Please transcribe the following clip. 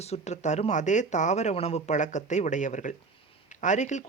சுற்றத்தாரும் அதே தாவர உணவு பழக்கத்தை உடையவர்கள். அருகில்.